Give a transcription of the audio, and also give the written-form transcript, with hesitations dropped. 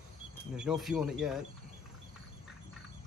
And there's no fuel in it yet.